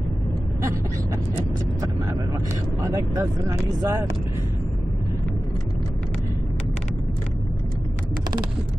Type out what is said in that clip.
Ma da que nacionalizar.